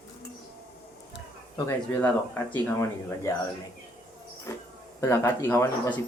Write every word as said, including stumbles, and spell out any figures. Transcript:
તો ગાઈસ, પહેલાં તો કાચી ખાવાની જ મજા આવે મેગી. પહેલાં કાચી ખાવાની, પછી.